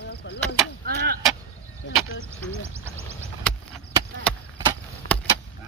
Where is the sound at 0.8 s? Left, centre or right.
Right.